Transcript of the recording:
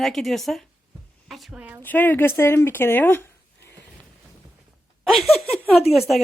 Merak ediyorsa. Açmayalım. Şöyle bir gösterelim bir kere ya. Hadi göster.